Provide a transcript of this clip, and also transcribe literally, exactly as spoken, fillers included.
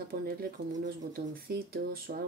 A ponerle como unos botoncitos o algo.